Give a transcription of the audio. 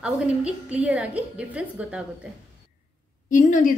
ಆವಾಗ ನಿಮಗೆ ಕ್ಲಿಯರ್ ಆಗಿ ಡಿಫ್ರೆನ್ಸ್ ಗೊತ್ತಾಗುತ್ತೆ. ಇನ್ನೊಂದು.